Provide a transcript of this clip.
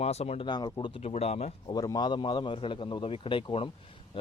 மாதம் மட்டும் நாங்கள் கொடுத்துட்டு விடாமல் ஒவ்வொரு மாதம் மாதம் அவர்களுக்கு அந்த உதவி கிடைக்கணும்.